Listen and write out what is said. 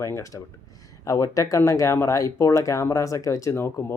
ഭയങ്കര ഇഷ്ടപ്പെട്ടു. ആ ഒറ്റക്കണ്ണൻ ക്യാമറ ഇപ്പോൾ ഉള്ള ക്യാമറാസൊക്കെ വെച്ച് നോക്കുമ്പോൾ.